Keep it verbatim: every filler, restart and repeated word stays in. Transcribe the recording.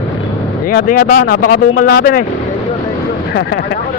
Ingat, ingat ha. Napakatumal natin eh. Thank you, thank you. Kala ko.